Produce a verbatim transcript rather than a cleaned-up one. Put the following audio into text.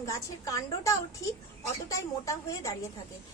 গাছের কাণ্ডটাও ঠিক অতটাই মোটা হয়ে দাঁড়িয়ে থাকে।